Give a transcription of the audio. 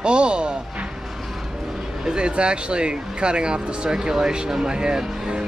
Oh, it's actually cutting off the circulation of my head.